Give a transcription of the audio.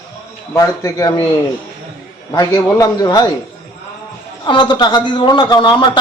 বাড়ির থেকে আমি ভাইকে বললাম যে ভাই, আমরা তো টাকা দিতে পারবো না, কারণ আমার।